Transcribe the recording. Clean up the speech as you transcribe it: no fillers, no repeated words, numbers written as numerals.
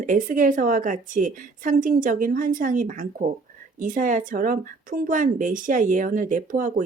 에스겔서와 같이 상징적인 환상이 많고 이사야처럼 풍부한 메시아 예언을 내포하고.